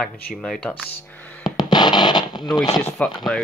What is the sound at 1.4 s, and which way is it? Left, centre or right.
Music, left.